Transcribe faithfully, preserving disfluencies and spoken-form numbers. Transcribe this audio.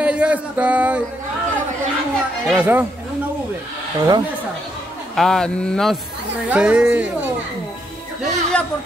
Yo estoy. ¿Qué pasó? En una V. ¿Qué pasó? Ah, no sé. Yo diría porque.